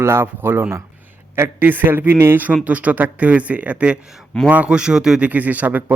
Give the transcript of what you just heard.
লাভ হলো না। একটি সেলফি নিয়েই সন্তুষ্ট থাকতে হয়েছে। এতে মহাখুশি হতেও দেখেছি সাবেক।